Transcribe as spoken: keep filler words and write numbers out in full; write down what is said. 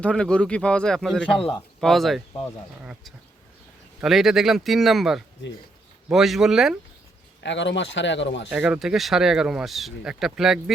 ধরনের গরু কি পাওয়া যায় আপনাদের এখানে? ইনশাল্লাহ। পাওয়া যায়? পাওয়া যায়। আচ্ছা, তাহলে এটা দেখলাম তিন নাম্বার। জি। বয়স বললেন? এগারো মাস, সাড়ে এগারো মাস। এগারো থেকে সাড়ে এগারো মাস। একটা ফ্ল্যাগ।